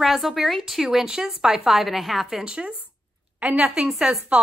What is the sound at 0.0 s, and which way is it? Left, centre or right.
Speech, centre.